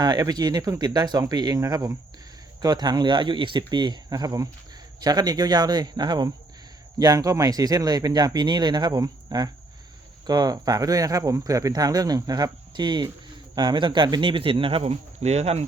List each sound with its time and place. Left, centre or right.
0.0 s speech: centre